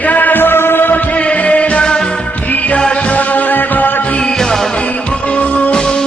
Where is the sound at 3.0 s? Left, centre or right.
Left.